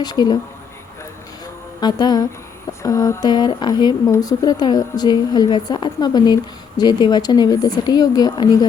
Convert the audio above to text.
केलं. आता तयार आहे मऊसूत रताळं, जे हलव्याचा आत्मा बनेल, जे देवाच्या नैवेद्यासाठी योग्य आणि.